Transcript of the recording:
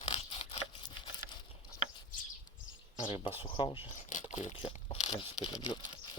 Риба суха вже, таку, як я, в принципі, люблю.